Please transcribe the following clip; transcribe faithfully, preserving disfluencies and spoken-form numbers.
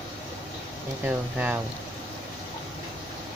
Thấy thương không?